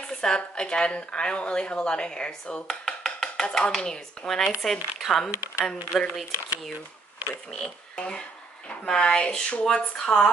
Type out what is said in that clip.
This up again, I don't really have a lot of hair, so that's all I'm gonna use. When I said come, I'm literally taking you with me. My Schwarzkopf.